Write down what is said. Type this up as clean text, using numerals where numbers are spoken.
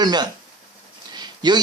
들면 여기.